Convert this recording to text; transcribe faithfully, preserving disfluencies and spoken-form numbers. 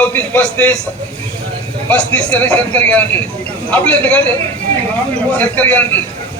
चौतीस, पस्तीस, पस्तीस. शेतकरी गॅरंटेड. आपले काय ते शेतकरी गॅरंटेड.